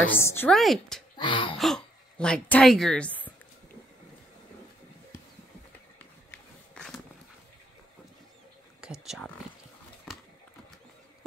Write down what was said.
Striped like tigers. Good job, baby.